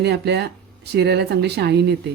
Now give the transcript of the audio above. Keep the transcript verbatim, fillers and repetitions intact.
आणि आपल्या शिऱ्याला चांगली शाईन येते.